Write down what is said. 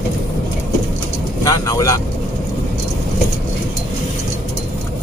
Saan? Nawala.